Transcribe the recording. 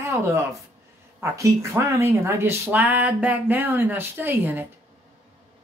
Out of. I keep climbing and I just slide back down and I stay in it.